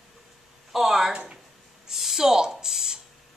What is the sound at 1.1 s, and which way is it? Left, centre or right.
Speech, centre.